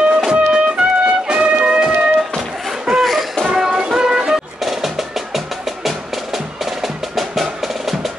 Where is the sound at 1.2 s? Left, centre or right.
Right.